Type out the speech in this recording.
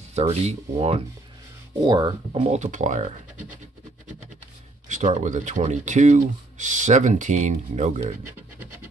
31, or a multiplier. Start with a 22, 17, no good.